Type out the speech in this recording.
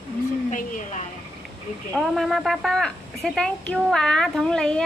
識飛嘅啦。哦，妈妈爸爸 say thank you 啊，同你。